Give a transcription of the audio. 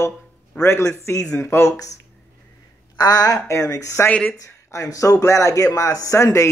Regular season, folks. I am excited. I am so glad I get my Sunday.